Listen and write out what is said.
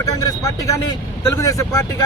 Congress party కానీ Telugu Desam party.